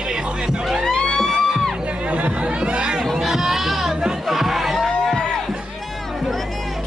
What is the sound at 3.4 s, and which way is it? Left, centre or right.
Goat, centre.